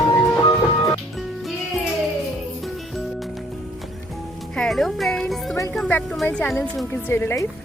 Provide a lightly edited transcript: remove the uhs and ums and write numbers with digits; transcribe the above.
Hello friends, welcome back to my channel Chumki's daily life.